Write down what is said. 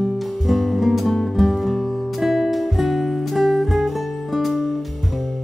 (no speech)